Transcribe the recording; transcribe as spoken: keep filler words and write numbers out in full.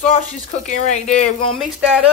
Sausage cooking right there. We're gonna mix that up.